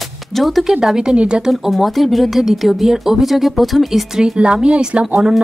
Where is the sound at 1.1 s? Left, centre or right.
Right.